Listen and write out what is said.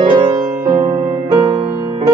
(no speech)